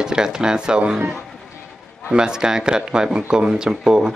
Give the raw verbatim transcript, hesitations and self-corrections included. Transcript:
ជ្រះថ្លាសូមនមស្ការក្រាបថ្វាយបង្គំចំពោះ។